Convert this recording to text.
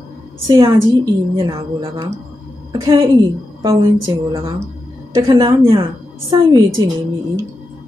ဆရာကြီး၏မျက်နှာကို၎င်းအခန်း၏ပတ်ဝန်းကျင်ကို၎င်းတခဏမျှစိုက်၍ကြည့်နေမိ၏။